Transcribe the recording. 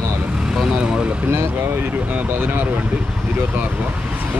14 model. പിന്നെ 16 വണ്ടി 26 രൂപ.